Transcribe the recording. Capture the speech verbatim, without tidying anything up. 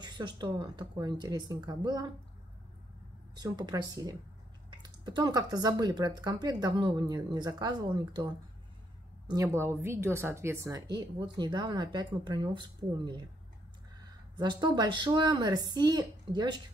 Все, что такое интересненькое было, все попросили. Потом как-то забыли про этот комплект, давно его не, не заказывал никто. Не было его в видео, соответственно. И вот недавно опять мы про него вспомнили. За что большое мерси девочке.